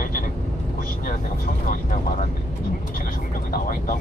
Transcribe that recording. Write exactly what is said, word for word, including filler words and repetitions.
예전에 구신이라 내가 성령 어디냐고 말하는데 성경책에 성령이 나와 있다고.